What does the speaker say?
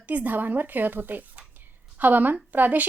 32 धावांवर खेळत होते. हवामान. प्रादेशिक.